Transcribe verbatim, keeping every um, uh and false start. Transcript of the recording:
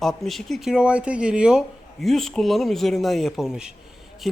altmış iki kilobayta geliyor. yüz kullanım üzerinden yapılmış.